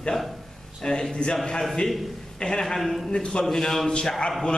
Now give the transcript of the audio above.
التزام حرفي. إحنا حندخل هنا ونتشعب هنا.